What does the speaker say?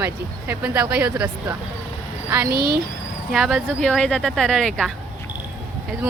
माझी, खंय पण जाऊ का ह्योच रस्तो. आणि ह्या बाजूक ह्यो हे जाता तरळे का.